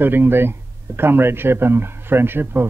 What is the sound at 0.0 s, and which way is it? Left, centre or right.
Speech, right.